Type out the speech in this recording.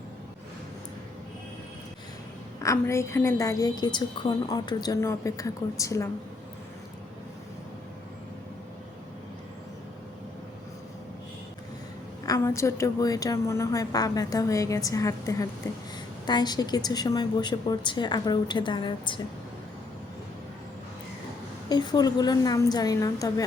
আমরা এখানে দাঁড়িয়ে কিছুক্ষণ অটোর জন্য অপেক্ষা করছিলাম। আমার ছোট্ট বইটার মনে হয় পা ব্যথা হয়ে গেছে হাঁটতে হাঁটতে, তাই সে কিছু সময় বসে পড়ছে, আবার উঠে দাঁড়াচ্ছে। এই ফুলগুলোর নাম জানি না, তবে।